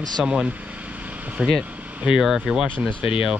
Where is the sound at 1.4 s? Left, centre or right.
Centre.